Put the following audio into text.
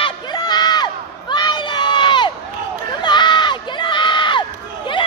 Get up! Fight it! Come on! Get up! Get